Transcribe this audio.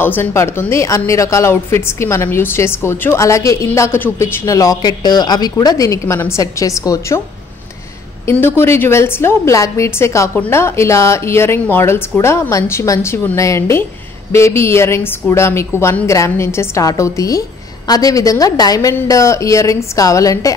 1000 పడుతుంది. అన్ని రకాల అవుట్ఫిట్స్కి మనం యూస్ చేసుకోవచ్చు. అలాగే ఇందాక చూపించిన లాకెట్ అవి కూడా దీనికి మనం సెట్ చేసుకోవచ్చు. ఇందుకూరి జ్యువెల్స్లో బ్లాక్ బీడ్సే కాకుండా ఇలా ear ring models కూడా మంచి మంచివి ఉన్నాయండి. Baby ear rings కూడా మీకు 1 గ్రామ్ నుంచే స్టార్ట్ అవుతాయి. అదేవిధంగా diamond ear rings కావాలంటే